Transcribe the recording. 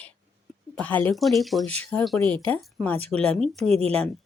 ভালো করে পরিষ্কার করে এটা মাছগুলো আমি ধুয়ে দিলাম।